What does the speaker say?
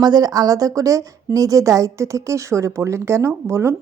আমাদের আলাদা করে নিজে দায়িত্ব থেকে সরে পড়লেন কেন বলুন?